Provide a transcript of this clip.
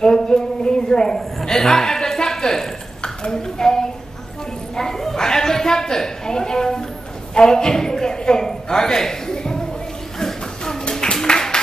Agent Rizwan. And I am the captain. And I am the captain. I am the captain. Okay.